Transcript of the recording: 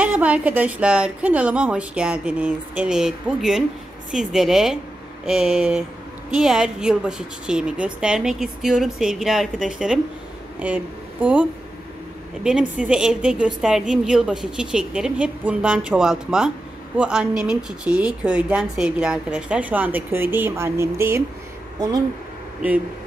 Merhaba arkadaşlar, kanalıma hoş geldiniz. Evet, bugün sizlere diğer yılbaşı çiçeğimi göstermek istiyorum sevgili arkadaşlarım. Bu benim size evde gösterdiğim yılbaşı çiçeklerim hep bundan çoğaltma. Bu annemin çiçeği köyden sevgili arkadaşlar. Şu anda köydeyim, annemdeyim. Onun